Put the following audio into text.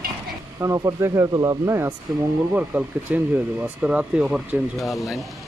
কারণ অফার দেখায় তো লাভ নাই, আজকে মঙ্গলবার, কালকে চেঞ্জ হয়ে যাবো, আজকে রাতে অফার চেঞ্জ হয় অনলাইন।